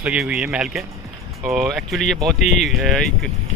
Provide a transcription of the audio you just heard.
लगी हुई है महल के। और एक्चुअली ये बहुत ही एक